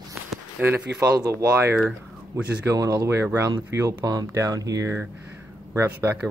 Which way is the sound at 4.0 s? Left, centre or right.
Right.